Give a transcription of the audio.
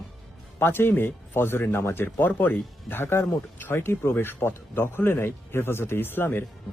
5ই মে ফজরের নামাজের পরপরই ঢাকার মোট 6টি প্রবেশ পথ দখলে নেয় হেফাজতে ইসলামের।